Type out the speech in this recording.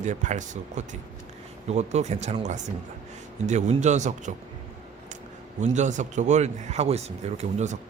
이제 발수 코팅, 이것도 괜찮은 것 같습니다. 이제 운전석 쪽을 하고 있습니다. 이렇게 운전석.